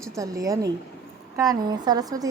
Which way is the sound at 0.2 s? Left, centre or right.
Centre.